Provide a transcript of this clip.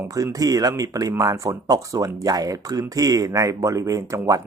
พื้นที่และมีปริมาณฝนตกส่วนใหญ่พื้นที่ในบริเวณจังหวัด